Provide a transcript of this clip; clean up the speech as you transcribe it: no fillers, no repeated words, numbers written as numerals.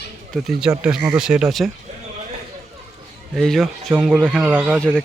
তো 3-4টে মতো সেট আছে। এই যে চোঙগুলো এখানে রাখা আছে।